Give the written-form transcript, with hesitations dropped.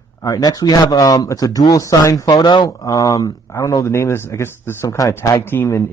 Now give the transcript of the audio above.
All right, next we have, it's a dual sign photo. I don't know the name of this. I guess this is some kind of tag team in